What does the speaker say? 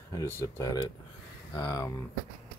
I just zip tied it.